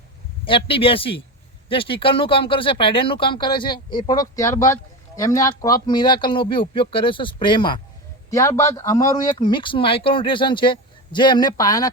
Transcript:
FT 82, જે સ્ટીકરનું કામ કરે છે, ફ્રાઇડેનનું કામ કરે છે એ પ્રોડક્ટ. ત્યારબાદ એમને આ ક્રોપ મિરાકલનો બી ઉપયોગ કર્યો છે સ્પ્રેમાં. ત્યારબાદ અમારું એક મિક્સ માઇક્રોન્યુટ્રિશન છે, જે એમને પાયાના.